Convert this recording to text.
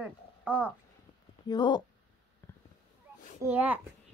お。よ。いや。